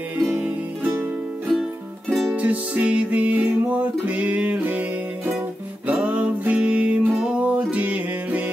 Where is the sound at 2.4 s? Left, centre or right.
Centre.